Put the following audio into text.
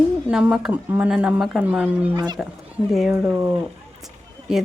నమ్మకం, మన నమ్మకం అన్నమాట. దేవుడు.